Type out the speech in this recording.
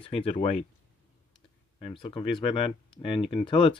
Painted white. I'm so confused by that. And you can tell it's